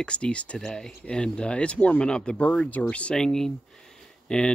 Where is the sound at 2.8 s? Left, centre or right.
Left.